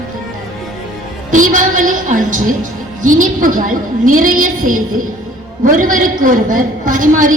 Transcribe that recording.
தீபாவளி அன்று இனிப்புகள் நிறைய செய்து ஒருவருக்கொருவர் பரிமாறி.